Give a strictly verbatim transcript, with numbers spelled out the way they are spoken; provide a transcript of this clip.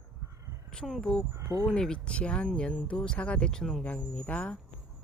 충북 보은에 위치한 연두 사과대추 농장입니다.